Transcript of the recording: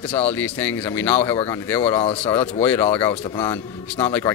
All these things and we know how we're going to do it all, so that's why it all goes to plan. It's not like we're